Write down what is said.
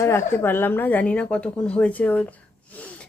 রাখতে পারলাম না, জানি না কতক্ষণ হয়েছে। ও।